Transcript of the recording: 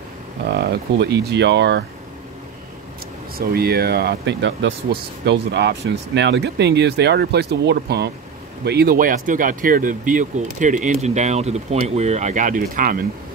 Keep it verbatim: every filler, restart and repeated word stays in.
Uh, pull the E G R. So yeah, I think that, that's what's, those are the options. Now the good thing is they already replaced the water pump, but either way, I still gotta tear the vehicle, tear the engine down to the point where I gotta do the timing.